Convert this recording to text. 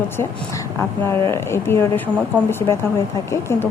হচ্ছে আপনার এই পিরিয়ডের সময় কম বেশি ব্যথা হয়ে থাকে, কিন্তু।